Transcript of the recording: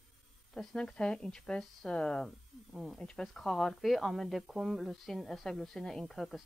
Տեսնենք, թե ինչպես կխաղարկվի, ամեն դեպքում սև լուսինը ինքը։